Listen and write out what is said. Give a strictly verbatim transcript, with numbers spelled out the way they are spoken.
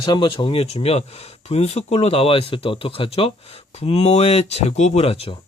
다시 한번 정리해주면 분수꼴로 나와 있을 때 어떡하죠? 분모의 제곱을 하죠.